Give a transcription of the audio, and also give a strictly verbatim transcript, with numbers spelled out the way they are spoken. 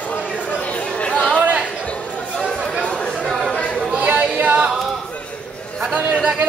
あ、俺。いいよいいよ。固めるだけ。